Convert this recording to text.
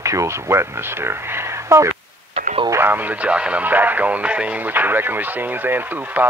Molecules of wetness here. Oh, I'm the jock, and I'm back on the scene with the record machines and oop.